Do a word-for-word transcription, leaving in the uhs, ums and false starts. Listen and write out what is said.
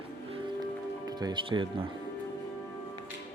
Tutaj jeszcze jedna.